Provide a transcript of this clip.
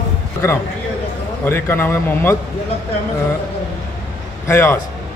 अकरम और एक का नाम है मोहम्मद फयाज।